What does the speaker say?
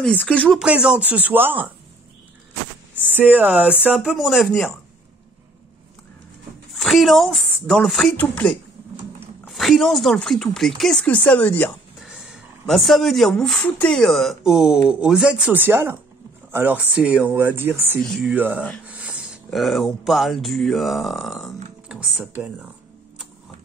Ce que je vous présente ce soir, c'est un peu mon avenir. Freelance dans le free-to-play. Freelance dans le free-to-play. Qu'est-ce que ça veut dire? Ben, ça veut dire vous foutez aux aides sociales. Alors c'est, on va dire, c'est du... On parle du... Comment ça s'appelle?